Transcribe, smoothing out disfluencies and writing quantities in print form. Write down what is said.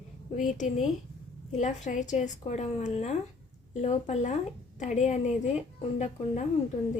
వీటిని ఇలా ఫ్రై చేసుకోవడం వలన లోపల తడి అనేది ఉండకుండా ఉంటుంది.